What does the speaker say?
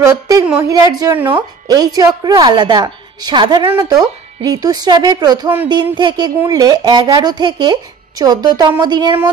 প্রত্যেক মহিলার জন্য এই চক্র আলাদা। সাধারণত ঋতুস্রাবের প্রথম দিন থেকে গুনলে 11 থেকে 14তম দিনের মধ্যে।